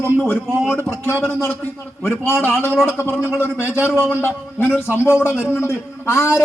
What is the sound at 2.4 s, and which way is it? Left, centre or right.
A man's voice, left.